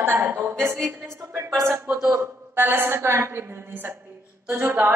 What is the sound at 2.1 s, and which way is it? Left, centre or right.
A woman's voice, right.